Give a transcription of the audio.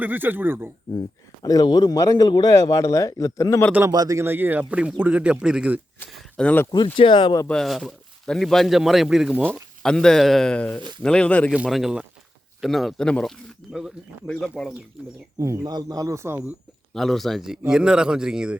Recharge பண்ணி விட்டோம். ஆனால் இதில் ஒரு மரங்கள் கூட வாடலை. இல்லை தென்னை மரத்தெல்லாம் பார்த்தீங்கன்னாக்கி அப்படி மூடு கட்டி அப்படி இருக்குது. அதனால் குளிர்ச்சியாக தண்ணி பாய்ஞ்ச மரம் எப்படி இருக்குமோ அந்த நிலையில தான் இருக்குது மரங்கள்லாம். தென்னை மரம். இந்த இதான் பாலம் இருக்கு. இந்த மரம். 4 வருஷம் ஆகுது. 4 வருஷம் ஆச்சு. இது என்ன ரகம் வச்சுருக்கீங்க இது?